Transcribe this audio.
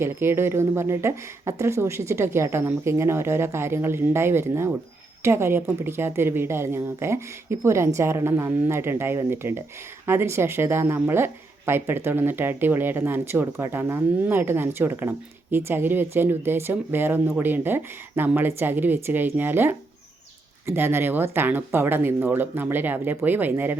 കേട് വരുമെന്ന് പറഞ്ഞിട്ട് അത്ര സൂക്ഷിച്ചിട്ടൊക്കെയാണ് കേട്ടോ നമുക്കിങ്ങനെ ഓരോരോ കാര്യങ്ങൾ ഉണ്ടായി വരുന്നത്. ഒറ്റ കരിയപ്പം പിടിക്കാത്തൊരു വീടായിരുന്നു ഞങ്ങൾക്ക്. ഇപ്പോൾ ഒരു 5-6 എണ്ണം നന്നായിട്ട് ഉണ്ടായി വന്നിട്ടുണ്ട്. അതിന് ശേഷം ഇതാ നമ്മൾ പൈപ്പ് എടുത്തുകൊണ്ട് വന്നിട്ട് അടിപൊളിയായിട്ട് നനച്ചു കൊടുക്കുക കേട്ടോ. നന്നായിട്ട് നനച്ചു കൊടുക്കണം. ഈ ചകിരി വെച്ചതിന്റെ ഉദ്ദേശം വേറെ ഒന്നുകൂടിയുണ്ട്. നമ്മൾ ചകിരി വെച്ച് കഴിഞ്ഞാൽ എന്താണെന്നറിയാമോ, തണുപ്പ് അവിടെ നിന്നോളും. നമ്മൾ രാവിലെ പോയി വൈകുന്നേരം.